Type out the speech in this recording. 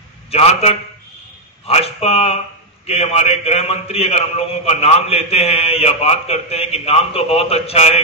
जहां तक भाजपा के हमारे गृह मंत्री अगर हम लोगों का नाम लेते हैं या बात करते हैं कि नाम तो बहुत अच्छा है।